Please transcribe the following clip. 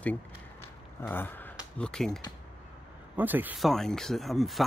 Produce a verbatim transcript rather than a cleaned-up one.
Uh, looking, I won't say fine because I haven't found.